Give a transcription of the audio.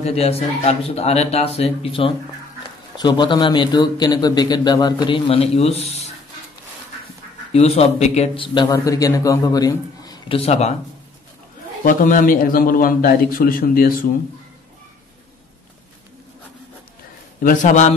দিয়া আছে, তাৰপিছত আৰু এটা আছে পিছত। চ' প্ৰথমে আমি এইটো কেনেকৈ ব্ৰেকেট ব্যৱহাৰ কৰি, মানে use of brackets ব্যৱহাৰ কৰি কেনেকৈ অংক কৰিম এইটো চাবা। প্ৰথমে আমি example 1 direct solution দি আছো। এবাৰ চাবা।